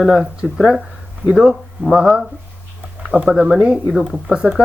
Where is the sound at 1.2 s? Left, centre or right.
Centre.